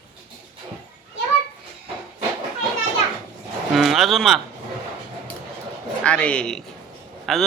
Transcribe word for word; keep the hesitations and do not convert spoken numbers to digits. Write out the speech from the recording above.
हम्म, अजून मार. अरे. अजून.